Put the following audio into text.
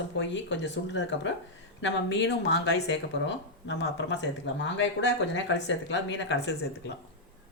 போய் கொஞ்சம் சுண்டுனதுக்கப்புறம் நம்ம மீனும் மாங்காயும் சேர்க்க போகிறோம். நம்ம அப்புறமா சேர்த்துக்கலாம். மாங்காய் கூட கொஞ்ச நேரம் கழிச்சு சேர்த்துக்கலாம், மீனை கடைசியில் சேர்த்துக்கலாம்.